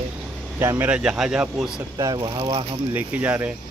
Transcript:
Camera जहाँ जहाँ पहुँच सकता है वहाँ वहाँ हम लेके जा रहे हैं।